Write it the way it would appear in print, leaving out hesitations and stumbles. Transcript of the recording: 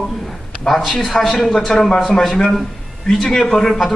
마치 사실인 것처럼 말씀하시면 위증의 벌을 받을.